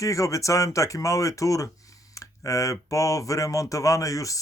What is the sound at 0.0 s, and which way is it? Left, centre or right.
Speech, left.